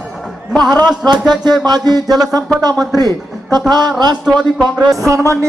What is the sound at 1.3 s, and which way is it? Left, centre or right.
Speech, right.